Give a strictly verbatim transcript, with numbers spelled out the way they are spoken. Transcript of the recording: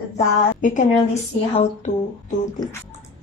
that you can really see how to do this.